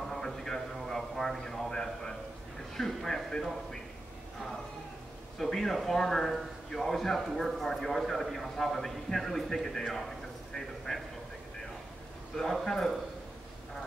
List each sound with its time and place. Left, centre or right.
0.1 s a sound: centre
2.7 s a man's voice: centre
5.4 s speech: centre
10.9 s vehicle: centre
12.4 s a man's voice: centre